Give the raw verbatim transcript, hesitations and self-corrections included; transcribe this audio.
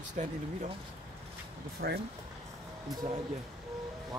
Stand in the middle of the frame inside, yeah.